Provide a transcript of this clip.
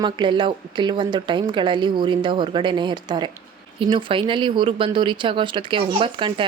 ಮಕ್ಕಳೆಲ್ಲ ಕೆಲವೊಂದು ಟೈಮ್ಗಳಲ್ಲಿ ಊರಿಂದ ಹೊರಗಡೆನೇ ಇರ್ತಾರೆ. ಇನ್ನು ಫೈನಲಿ ಊರಿಗೆ ಬಂದು ರೀಚ್ ಆಗೋ ಅಷ್ಟೊತ್ತಿಗೆ 9 ಗಂಟೆ.